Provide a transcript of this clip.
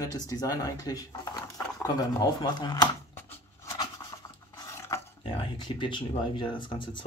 Nettes Design eigentlich. Können wir mal aufmachen. Ja, hier klebt jetzt schon überall wieder das ganze Zeug.